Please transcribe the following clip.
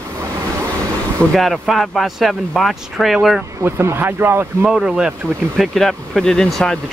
We've got a 5x7 box trailer with a hydraulic motor lift. We can pick it up and put it inside the